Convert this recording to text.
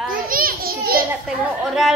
Kita nak tengok orang.